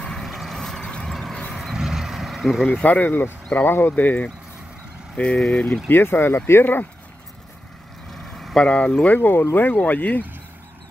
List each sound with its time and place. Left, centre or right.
0.0 s vehicle: centre
1.6 s vehicle: centre
2.7 s speech: left
5.9 s speech: left
8.1 s vehicle: centre
8.6 s speech: centre